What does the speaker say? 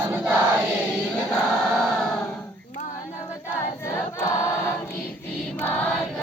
मानवता जपा किती.